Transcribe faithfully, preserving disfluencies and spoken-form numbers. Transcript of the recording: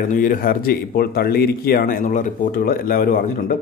ഈ ഒരു ഹർജി ഇപ്പോൾ തള്ളിയിരിക്കുകയാണ് എന്നുള്ള റിപ്പോർട്ടുകൾ എല്ലാവരും അറിഞ്ഞിട്ടുണ്ട്.